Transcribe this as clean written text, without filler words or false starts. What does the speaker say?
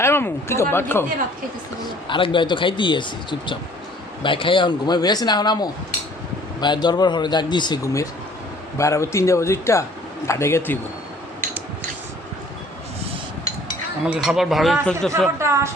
এই মামু কি কর, ভাত খাও? আরেক ভাই তো খাইতেই আছে চুপচাপ। ভাই খাই এখন ঘুমাই বেশি না এখন আমো। ভাই দরবার হলে ডাক দিয়েছে ঘুমের। বাইরে আবার 3টা বাজে ঘাটে গেতে। আমাদের খাবার ভালোই চলতেছে।